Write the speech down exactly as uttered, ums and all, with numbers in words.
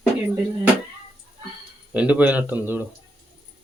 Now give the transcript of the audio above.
ఎండిపోయినట్టుంది చూడు.